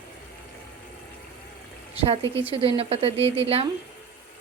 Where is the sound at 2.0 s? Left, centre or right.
Right.